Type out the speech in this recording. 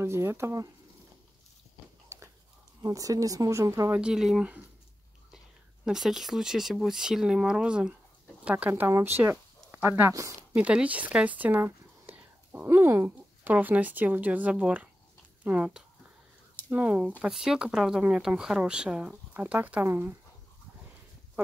Вроде этого. Вот сегодня с мужем проводили им, на всякий случай, если будут сильные морозы. Так, там вообще одна металлическая стена. Ну, профнастил идет забор. Вот. Ну, подстилка, правда, у меня там хорошая. А так там.